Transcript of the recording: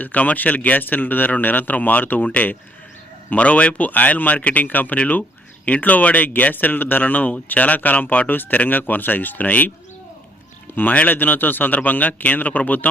Commercial gas cylinder ధరలు నిరంతరం మారుతూ ఉంటే, మరోవైపు ఆయిల్ మార్కెటింగ్ కంపెనీలు ఇంట్లో వాడే గ్యాస్ సిలిండర్ ధరలను చాలా కాలం పాటు స్థిరంగా కొనసాగిస్తున్నాయి. మహిళా దినోత్సవం సందర్భంగా కేంద్ర ప్రభుత్వం.